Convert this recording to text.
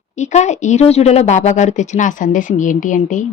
ఇక ఈ రోజు వీడియోలో బాబాగారు తెచ్చిన ఆ సందేశం ఏంటి అంటే,